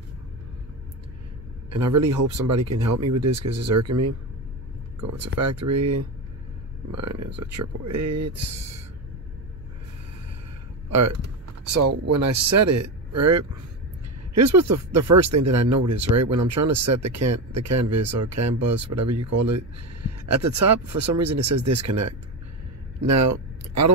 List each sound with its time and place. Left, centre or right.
1.7 s speech: right
10.9 s speech: right
22.9 s a sound: right